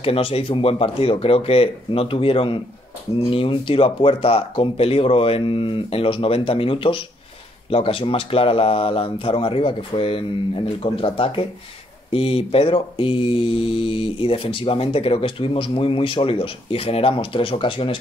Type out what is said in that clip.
Que no se hizo un buen partido. Creo que no tuvieron ni un tiro a puerta con peligro en los 90 minutos. La ocasión más clara la lanzaron arriba, que fue en el contraataque. Y Pedro, y defensivamente creo que estuvimos muy, muy sólidos y generamos tres ocasiones.